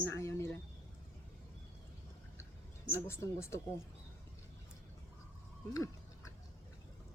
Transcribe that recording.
Na ayaw nila. Na gustong gusto ko.